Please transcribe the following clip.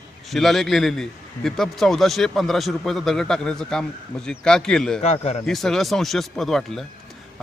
शिलालेख लिहिलेली, तिथं 1400-1500 रुपयाचा दगड टाकण्याचं काम म्हणजे का केलं? का कारण? ही सगळं संशयास्पद वाटलं.